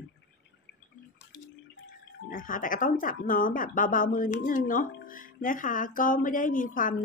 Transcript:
นะคะ แต่ก็ต้องจับน้องแบบเบาๆมือนิดนึงเนาะนะคะ ก็ไม่ได้มีความ